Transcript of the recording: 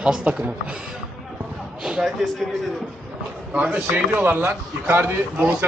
Has takımı. Belki eskide gelir. Kanka şey diyorlar lan. Icardi bonservis.